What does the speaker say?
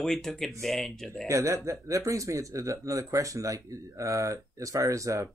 We took advantage of that. Yeah, that brings me to another question. Like, as far as